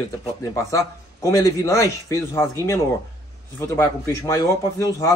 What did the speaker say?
Podem passar. Como é levinagem, fez os rasguinhos menor. Se for trabalhar com peixe maior, pode fazer os rasgos.